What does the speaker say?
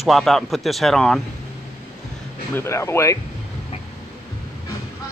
Swap out and put this head on. Move it out of the way.